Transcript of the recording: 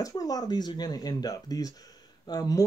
That's where a lot of these are going to end up. These more